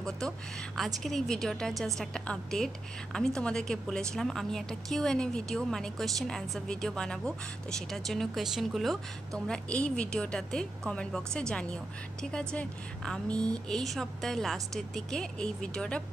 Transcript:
স্বাগত। আজকের এই ভিডিওটা জাস্ট একটা আপডেট। আমি তোমাদেরকে বলেছিলাম আমি একটা Q&A video, মানে question answer video বানাবো। তো সেটার জন্য কোয়েশ্চেনগুলো তোমরা এই ভিডিওটাতে কমেন্ট বক্সে জানিও, ঠিক আছে? আমি এই সপ্তাহে লাস্টের দিকে এই ভিডিওটা